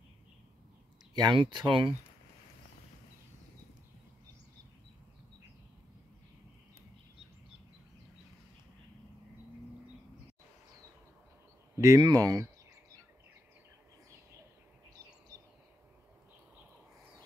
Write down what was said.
洋葱。柠檬。